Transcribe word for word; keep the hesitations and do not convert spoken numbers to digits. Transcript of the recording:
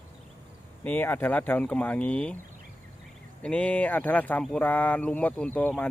Ini adalah daun kemangi. Ini adalah campuran lumut untuk